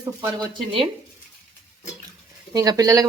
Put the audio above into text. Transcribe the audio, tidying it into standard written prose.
సూపర్గా వచ్చింది. ఇంకా పిల్లలకి.